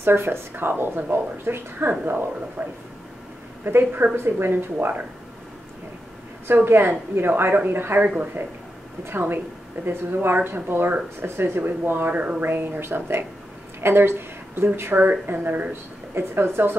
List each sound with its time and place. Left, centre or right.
0.0 s a woman's voice: right
1.9 s speech: right
4.1 s a woman's voice: right
6.4 s a woman's voice: right
9.8 s a woman's voice: right
12.1 s speech: right
12.4 s a woman's voice: right
15.0 s speech: right
16.2 s a woman's voice: right